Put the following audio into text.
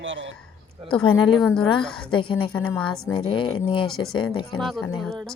তো ফাইনালি বন্ধুরা দেখেন এখানে মাছ মেরে নিয়ে এসেছে। দেখেন এখানে হচ্ছে।